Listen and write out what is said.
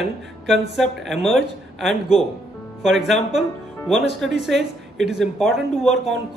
Concept emerge and go. For example, one study says it is important to work on